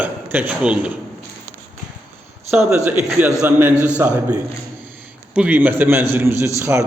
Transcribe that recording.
Təklif olunur. Sadəcə ehtiyacdan mənzil sahibi bu qiymətə mənzilimizi çıxardı.